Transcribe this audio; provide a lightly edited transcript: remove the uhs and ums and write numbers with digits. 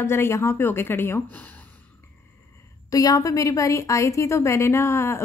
अब ज़रा यहाँ पे होके खड़ी हूँ। तो यहाँ पे मेरी बारी आई थी तो मैंने ना